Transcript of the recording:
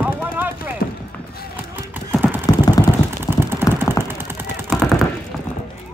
A 100.